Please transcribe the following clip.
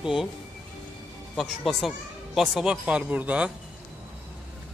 Ol. Bak şu basamak var burada.